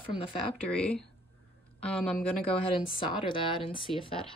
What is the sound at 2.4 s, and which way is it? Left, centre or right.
A woman's voice, left.